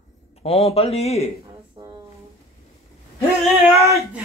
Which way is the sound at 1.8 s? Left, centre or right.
Right.